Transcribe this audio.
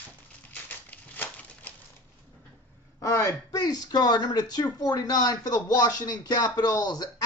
All right, base card number to 249 for the Washington Capitals,